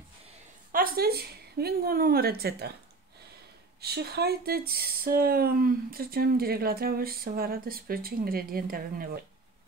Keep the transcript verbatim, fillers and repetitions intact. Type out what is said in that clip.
Astăzi vin cu o nouă rețetă. Și haideți să trecem direct la treabă și să vă arăt despre ce ingrediente avem nevoie.